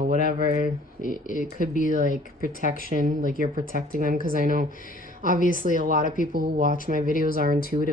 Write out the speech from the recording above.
Whatever. It could be like protection, like you're protecting them, because I know obviously a lot of people who watch my videos are intuitive.